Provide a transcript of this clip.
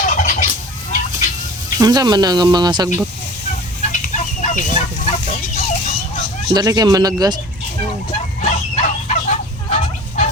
Unsa man ang mga sagbot? Dali kay managas.